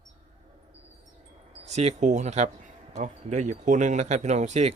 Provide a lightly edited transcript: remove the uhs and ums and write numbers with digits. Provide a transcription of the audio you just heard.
สี่คู่นะครับเอาเหลืออีกคู่หนึงนะครับพี่น้องซี่